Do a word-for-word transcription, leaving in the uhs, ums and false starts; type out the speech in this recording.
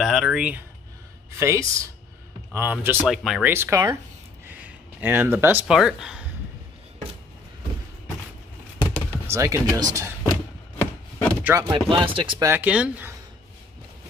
Battery face, um, just like my race car. And the best part is I can just drop my plastics back in.